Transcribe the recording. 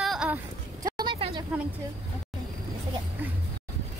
Two of my friends are coming too. Okay, just a second.